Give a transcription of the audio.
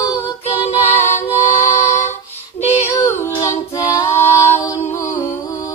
Kenangan di ulang tahunmu.